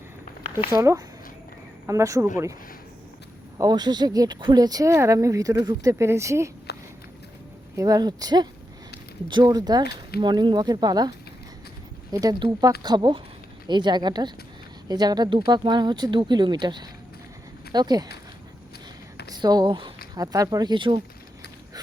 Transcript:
তো চলো আমরা শুরু করি। অবশেষে গেট খুলেছে আর আমি ভিতরে ঢুকতে পেরেছি। এবার হচ্ছে জোরদার মর্নিং ওয়াকের পালা। এটা দু পাক খাবো এই জায়গাটার। এই জায়গাটা দু পাক মানে হচ্ছে 2 কিলোমিটার। ওকে, সো আর তারপরে কিছু।